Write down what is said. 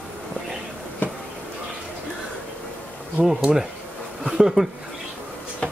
おお、危ない。